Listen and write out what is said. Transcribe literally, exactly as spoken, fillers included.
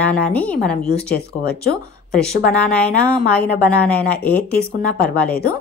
బనానాని మనం యూస్ చేసుకోవచ్చు. Fresh banana అయినా మాగిన బనానా అయినా ఏది తీసుకున్నా పర్వాలేదు.